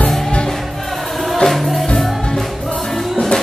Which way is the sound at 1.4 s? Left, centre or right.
Centre.